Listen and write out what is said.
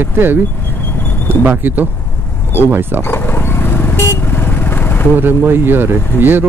देखते हैं अभी बाकी तो। ओ भाई साहब, अरे मैया रे, ये।